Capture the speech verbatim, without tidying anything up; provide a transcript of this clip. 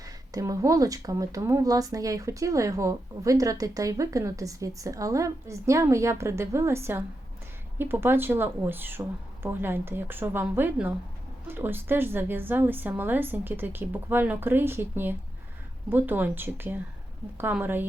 тими голочками, тому, власне, я й хотіла його видрати та й викинути звідси, але з днями я придивилася і побачила ось що. Погляньте, якщо вам видно, тут ось теж зав'язалися малесенькі такі, буквально крихітні бутончики. Камера